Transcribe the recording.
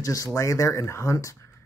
Just lay there and hunt.